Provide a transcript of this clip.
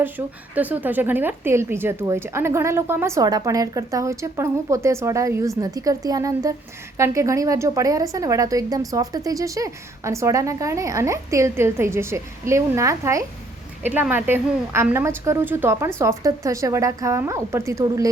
કરશું તો શું થશે, ઘણીવાર તેલ પી જતું હોય છે અને ઘણા લોકો આમાં સોડા પણ એડ કરતા હોય છે, પણ હું પોતે સોડા યુઝ નથી કરતી આના અંદર, કારણ કે ઘણીવાર જો પડ્યા રહેશે ને વડા તો એકદમ સોફ્ટ થઈ જશે અને સોડાના કારણે અને તેલ તેલ થઈ જશે, એટલે એવું ના થાય એટલા માટે હું આમનામ જ કરું છું, તો પણ સોફ્ટ જ થશે વડા ખાવામાં. ઉપરથી થોડું.